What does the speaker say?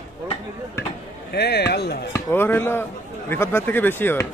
হ্যাঁ আল্লাহ, ওর হলো রিফাত ভাই থেকে বেশি ওর।